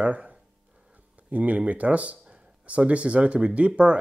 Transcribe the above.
In millimeters. So this is a little bit deeper.